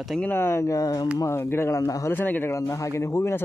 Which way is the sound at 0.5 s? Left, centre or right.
Left.